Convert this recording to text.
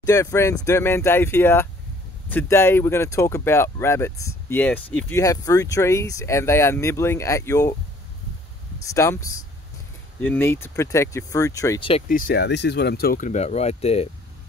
Dirt friends, Dirtman Dave here. Today we're going to talk about rabbits. Yes, if you have fruit trees and they are nibbling at your stumps, you need to protect your fruit tree. Check this out. This is what I'm talking about right there.